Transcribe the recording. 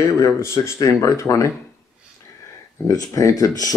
We have a 16 by 20, and it's painted.